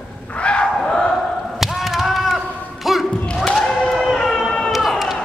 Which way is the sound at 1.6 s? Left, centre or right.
Centre.